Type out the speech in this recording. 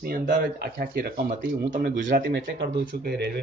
અંદર જ આખી આખી રકમ હતી. હું તમને ગુજરાતીમાં એટલે કરી દઉં છું કે રેલવે.